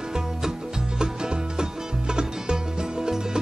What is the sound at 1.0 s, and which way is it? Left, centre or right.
Music, right.